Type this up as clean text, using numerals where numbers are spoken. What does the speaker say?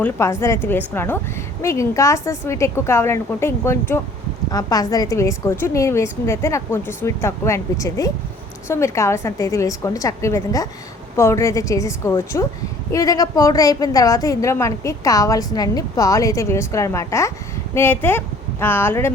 పంచదార అయితే వేసుకున్నాను. మీకు ఇంకాస్త స్వీట్ ఎక్కువ కావాలనుకుంటే ఇంకొంచెం పంచదార అయితే వేసుకోవచ్చు. నేను వేసుకుంది అయితే నాకు కొంచెం స్వీట్ తక్కువ అనిపించింది. సో మీరు కావాల్సినంత అయితే వేసుకోండి. చక్కగా ఈ విధంగా పౌడర్ అయితే చేసేసుకోవచ్చు. ఈ విధంగా పౌడర్ అయిపోయిన తర్వాత ఇందులో మనకి కావాల్సినన్ని పాలు అయితే వేసుకోవాలన్నమాట. నేనైతే ఆల్రెడీ.